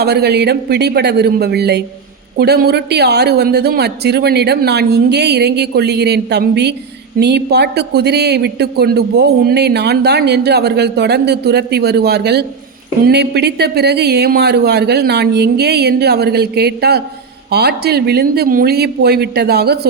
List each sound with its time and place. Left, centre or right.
0.0 s speech: right